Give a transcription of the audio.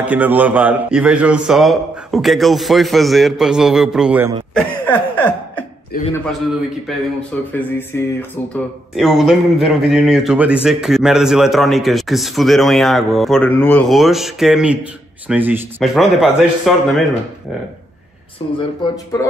Máquina de lavar e vejam só o que é que ele foi fazer para resolver o problema. Eu vi na página da Wikipédia uma pessoa que fez isso e resultou. Eu lembro-me de ver um vídeo no YouTube a dizer que merdas eletrónicas que se foderam em água, pôr no arroz, que é mito. Isso não existe. Mas pronto, é pá, desejo de sorte, não é mesmo? É. São os AirPods Pro.